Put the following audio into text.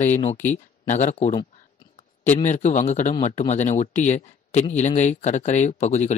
நோக்கி நகரக்கூடும். தென்மேற்கு வங்கக்கடல் மற்றும் அதனை ஒட்டிய தென் இலங்கை கடற்கரை பகுதிகளில்.